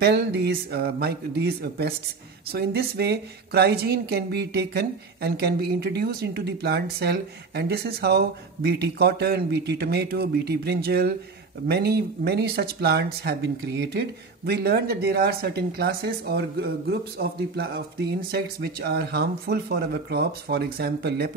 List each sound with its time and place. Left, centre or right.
0.0 s speech: right